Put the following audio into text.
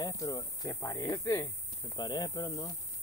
Pero se parece. Se parece, pero no.